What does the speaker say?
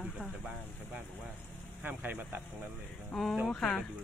กับชาวบ้านชาวบ้านบอกว่าห้ามใครมาตัดตรงนั้นเลยนะ อ๋อค่ะ ดู